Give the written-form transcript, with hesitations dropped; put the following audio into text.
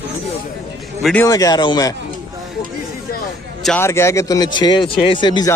Video में कह रहा हूँ मैं, 4 कह के तूने 6 से भी।